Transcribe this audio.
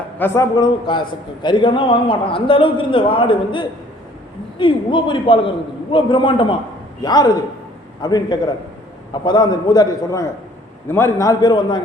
கசாப்புகளும் கறிகள்னா வாங்க மாட்டாங்க. அந்த அளவுக்கு இருந்த ஆடு வந்து இப்படி இவ்வளோ பெரிய பால் கறக்குது, இவ்வளோ பிரம்மாண்டமா, யார் இது அப்படின்னு கேட்குறாரு. அப்போ தான் அந்த மூதாட்டி சொல்கிறாங்க, இந்த மாதிரி 4 பேர் வந்தாங்க.